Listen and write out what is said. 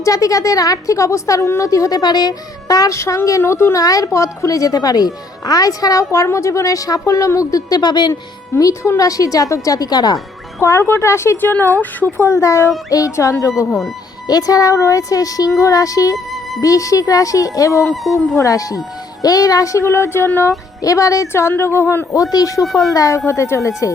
জাতিকাদের আর্থিক অবস্থার উন্নতি হতে পারে, তার সঙ্গে নতুন আয়ের পথ খুলে যেতে পারে। আয় ছাড়াও কর্মজীবনের সাফল্য মুখ দেখতে পাবেন মিথুন রাশির জাতক জাতিকারা। কর্কট রাশির জন্য সুফলদায়ক এই চন্দ্রগ্রহণ। এছাড়াও রয়েছে সিংহ রাশি, বৃশ্চিক রাশি এবং কুম্ভ রাশি। এই রাশিগুলোর জন্য এবারে চন্দ্রগ্রহণ অতি সুফলদায়ক হতে চলেছে।